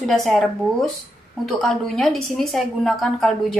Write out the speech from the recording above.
Sudah saya rebus. Untuk kaldunya di sini saya gunakan kaldu.